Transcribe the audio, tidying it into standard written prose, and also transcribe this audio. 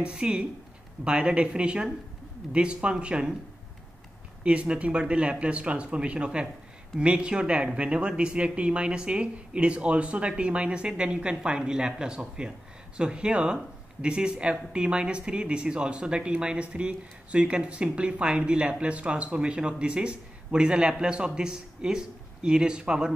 See, by the definition, this function is nothing but the Laplace transformation of f. Make sure that whenever this is a t minus a, it is also the t minus a, then you can find the Laplace of here. So here this is f t minus 3, this is also the t minus 3. So you can simply find the Laplace transformation of this is, what is the Laplace of this is e raised to power